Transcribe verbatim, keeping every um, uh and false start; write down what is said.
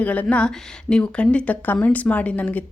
ಗಳನ್ನು ನೀವು ಖಂಡಿತ ಕಮೆಂಟ್ಸ್ ಮಾಡಿ ನನಗೆ.